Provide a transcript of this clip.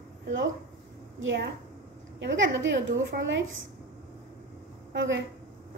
Hello? Yeah. Yeah, we got nothing to do with our lives. Okay.